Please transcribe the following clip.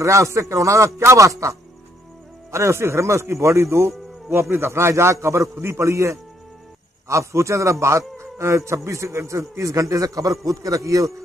रहा है, उससे कोरोना का क्या वास्ता? अरे उसी घर में उसकी बॉडी दो, वो अपनी दफनाए जाए, कब्र खुद ही पड़ी है। आप सोचें जरा बात, 26 से 30 घंटे से कब्र खोद के रखी है।